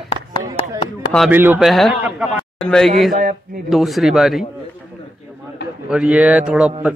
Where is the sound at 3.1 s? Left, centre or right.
Right.